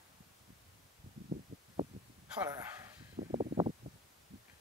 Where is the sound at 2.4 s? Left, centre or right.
Centre.